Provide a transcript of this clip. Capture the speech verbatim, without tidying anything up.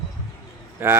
À,